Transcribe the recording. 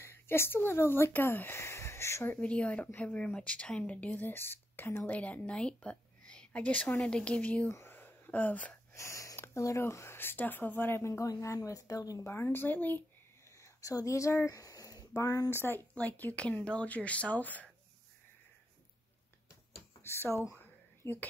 Just a little, like a short video. I don't have very much time to do this, kind of late at night, but I just wanted to give you of a little stuff of what I've been going on with building barns lately. So these are barns that like you can build yourself. So you